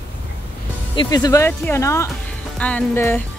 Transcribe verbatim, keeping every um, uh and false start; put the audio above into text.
If it's worthy or not, and uh,